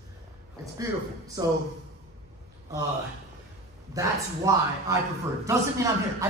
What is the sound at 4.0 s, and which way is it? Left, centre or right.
A man's voice, centre.